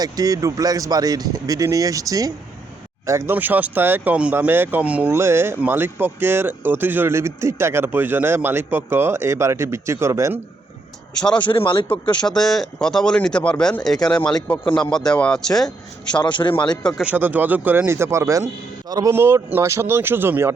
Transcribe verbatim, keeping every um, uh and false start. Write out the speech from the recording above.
একটি ডুপ্লেক্স বাড়ির ভিডিও নিয়ে এসেছি। একদম সস্তায়, কম দামে, কম মূল্যে, মালিক পক্ষের অতি জরুরি ভিত্তিক টাকার প্রয়োজনে মালিক পক্ষ এই বাড়িটি বিক্রি করবেন। সরাসরি মালিক পক্ষের সাথে কথা বলে নিতে পারবেন। এখানে মালিক পক্ষের নাম্বার দেওয়া আছে, সরাসরি মালিক পক্ষের সাথে যোগাযোগ করে নিতে পারবেন। সর্বমোট নয় শতাংশ জমি।